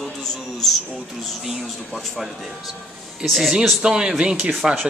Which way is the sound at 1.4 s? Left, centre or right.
Centre.